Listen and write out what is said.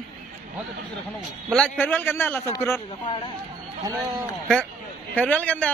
ବୋଲେ ଆଜ୍ ଫେରୱେଲ୍ କେନ୍ତା ହେଲା ସବକୁରର? ଫେରୱେଲ୍ କେନ୍ତା?